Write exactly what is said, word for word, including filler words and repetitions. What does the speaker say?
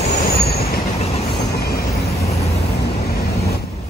(no speech)